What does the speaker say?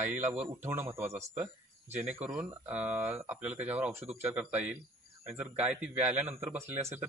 गाईला वर उठवणं महत्त्वाचं असतं, जेणेकरून आपल्याला त्याच्यावर औषध उपचार करता येईल. आणि जर गाय ती व्याल्यानंतर बसलेली असेल तर.